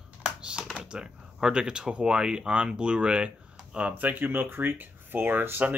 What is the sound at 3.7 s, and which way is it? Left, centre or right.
Speech, right.